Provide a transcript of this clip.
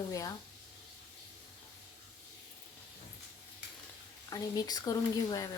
घेऊया आणि मिक्स करून घेऊया.